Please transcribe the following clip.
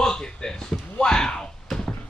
Look at this. Wow.